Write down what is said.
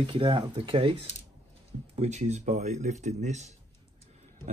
Take it out of the case, which is by lifting this.